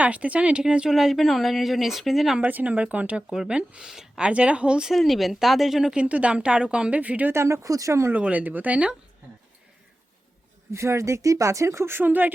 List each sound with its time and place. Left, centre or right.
0.0 s a woman's voice: right
0.9 s speech: centre
2.4 s a woman's voice: right
3.2 s speech: centre
4.3 s a woman's voice: centre
4.9 s speech: centre
6.0 s a woman's voice: right
7.3 s speech: right
8.1 s a woman's voice: right
10.7 s speech: right